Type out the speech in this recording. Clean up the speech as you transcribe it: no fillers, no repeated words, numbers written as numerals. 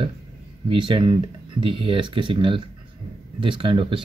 We send the ASK signal, this kind of a